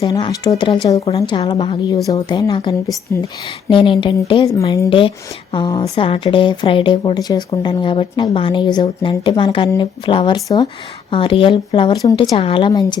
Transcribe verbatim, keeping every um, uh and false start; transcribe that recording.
అష్టోత్తరాలు చదువుకోవడానికి చాలా బాగా యూజ్ అవుతాయి నాకు అనిపిస్తుంది. నేను ఏంటంటే Monday, Saturday, Friday కూడా చేసుకుంటాను కాబట్టి నాకు బాగానే యూజ్ అవుతుంది. అంటే మనకు అన్ని flowers, real flowers ఉంటే చాలా మంచిది.